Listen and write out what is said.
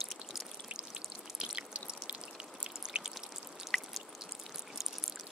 (no speech)